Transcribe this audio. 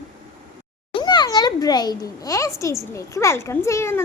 ഇനി ഞങ്ങൾ ബ്രൈഡിനെ സ്റ്റേജിലേക്ക് welcome ചെയ്യുന്നു.